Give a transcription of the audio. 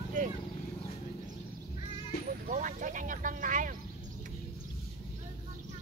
គេមួយដំបូងអញចុចអញអត់ដឹងដែរ។